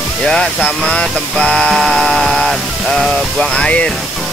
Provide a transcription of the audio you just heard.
Ya, sama tempat buang air.